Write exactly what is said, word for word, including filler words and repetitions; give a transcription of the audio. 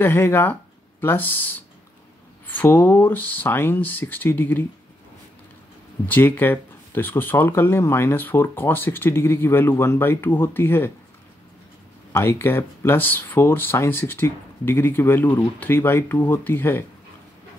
रहेगा plus four sine sixty degree j cap. तो इसको सॉल्व कर लें, minus four cos sixty degree की value one by two होती है, i cap plus four sine sixty degree की value root three by two होती है।